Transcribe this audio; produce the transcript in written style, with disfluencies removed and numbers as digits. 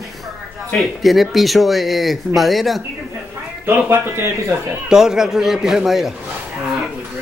Sí. Tiene piso de madera. Todos los cuartos tienen piso de madera. Todos los cuartos tienen piso de madera. Ah.